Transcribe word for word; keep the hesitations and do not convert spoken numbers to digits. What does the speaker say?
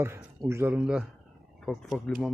Uçlarında ufak ufak limon.